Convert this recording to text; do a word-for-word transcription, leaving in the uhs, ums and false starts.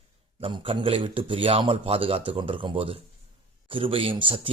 நம் கண்களை விட்டு பிரியாமல் பாதுகாத்து கொண்டிருக்கும் போது கிருபையும் சத்திய.